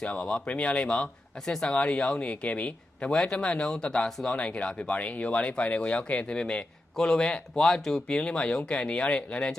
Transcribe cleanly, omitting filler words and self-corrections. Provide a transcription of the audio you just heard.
ရမှာပါ။ Premier League မှာအဆင့်15ရောက်နေခဲ့ပြီးတပွဲတမှတ်နှုန်းတတစုဆောင်းနိုင်ခဲ့တာဖြစ်ပါတယ်။ယူရိုပါလိဖိုင်နယ်ကိုရောက်ခဲ့သေးပေမဲ့ကိုလိုပဲဘွားအတူပြည်တွင်းလိမှာရုန်းကန်နေရတဲ့လန်ဒန်